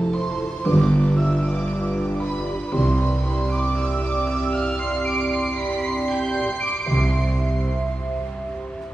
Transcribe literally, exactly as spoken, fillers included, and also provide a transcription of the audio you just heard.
(no speech)